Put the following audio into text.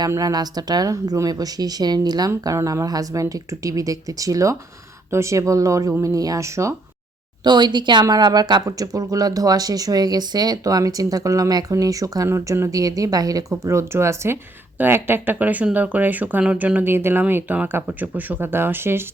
আমরা নাস্তাটা রুমে বসিয়ে সেরে নিলাম, কারণ আমার হাজব্যান্ড একটু টিভি দেখতে ছিল, তো সে বলল রুমে নিয়ে আসো। তো ওইদিকে আমার আবার কাপড় চোপড়গুলো ধোয়া শেষ হয়ে গেছে, তো আমি চিন্তা করলাম এখনই শুকানোর জন্য দিয়ে দিই, বাহিরে খুব রৌদ্র আছে। তো একটা একটা করে সুন্দর করে শুকানোর জন্য দিয়ে দিলাম। এই তো আমার কাপড় চোপড় শুকা দেওয়া শেষ।